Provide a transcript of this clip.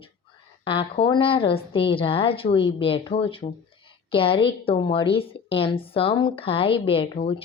આંખોના રસ્તે રાહ જોઈ બેઠો છું, ક્યારેક તો મળીશ એમ સમ ખાઈ બેઠો છું.